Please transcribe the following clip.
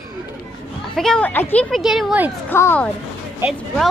I keep forgetting what it's called. It's